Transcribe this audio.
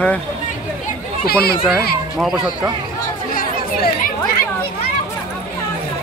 है कूपन मिलता है महाप्रसाद का।